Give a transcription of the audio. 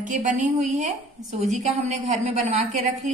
के बनी हुई है। सूजी का हमने घर में बनवा के रख लिया।